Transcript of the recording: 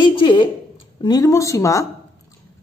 এই যে নিম্নসীমা।